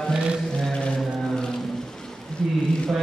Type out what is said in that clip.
And he fight.